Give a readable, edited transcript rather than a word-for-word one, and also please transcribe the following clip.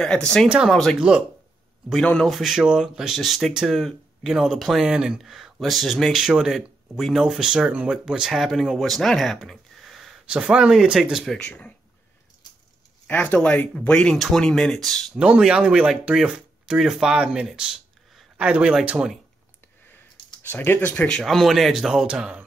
At the same time, I was like, look, we don't know for sure. Let's just stick to, you know, the plan, and let's just make sure that we know for certain what's happening or what's not happening. So finally, they take this picture. After like waiting 20 minutes. Normally, I only wait like 3 to 5 minutes. I had to wait like 20. So I get this picture. I'm on edge the whole time.